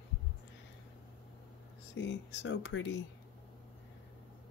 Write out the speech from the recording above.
See, so pretty.